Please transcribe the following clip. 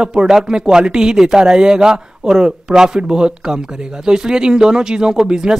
Product में quality ही देता रह जाएगा और प्रॉफिट बहुत कम करेगा। तो इसलिए इन दोनों चीज़ों को बिजनेस।